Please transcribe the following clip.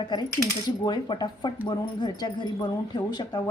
प्रकारे चिंचेचे गोळे फटाफट बनवून घरच्या घरी बनवून ठेवू शकता.